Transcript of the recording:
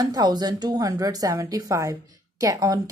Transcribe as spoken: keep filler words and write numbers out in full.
thousand two hundred seventy-five on.